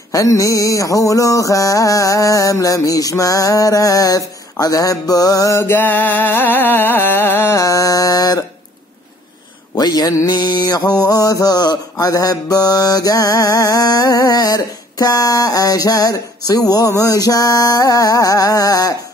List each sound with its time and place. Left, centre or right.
0.1 s mantra: left
5.6 s music: left
7.5 s mantra: left
9.8 s mantra: left
11.0 s mantra: left